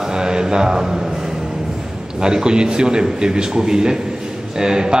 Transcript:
La ricognizione vescovile.